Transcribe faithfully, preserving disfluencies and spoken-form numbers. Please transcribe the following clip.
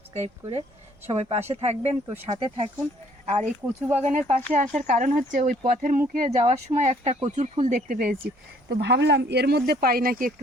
Subscribe করে সবাই পাশে থাকবেন, তো সাথে থাকুন। আর এই কচু বাগানের পাশে আসার কারণ হচ্ছে ওই পথের মুখে যাওয়ার সময় একটা কচুর ফুল দেখতে পেয়েছি, তো ভাবলাম এর মধ্যে পাই নাকি একটু।